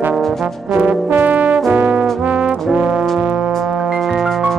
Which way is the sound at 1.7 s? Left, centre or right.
Right.